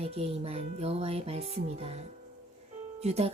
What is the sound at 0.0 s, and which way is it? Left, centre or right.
Music, right.